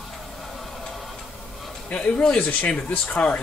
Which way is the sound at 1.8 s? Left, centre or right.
Left.